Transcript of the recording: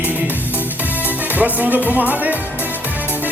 Просимо допомагати.